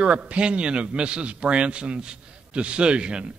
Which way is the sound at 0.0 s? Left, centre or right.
Right.